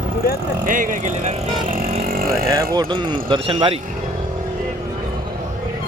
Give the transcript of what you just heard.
हे काय गेले ना? ह्या बोटून दर्शन भारी.